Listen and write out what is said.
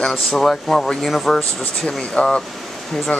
And a select Marvel Universe, so just hit me up. Here's another.